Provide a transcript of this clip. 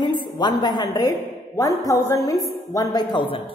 Means 1 by 100, 1000 means 1 by 1000.